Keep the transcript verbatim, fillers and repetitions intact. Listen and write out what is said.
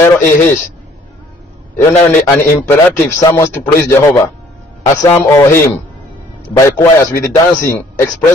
L A H. Ĩyo nayo nĩ an imperative summons to praise Jehovah, a psalm or hymn by choirs with dancing express.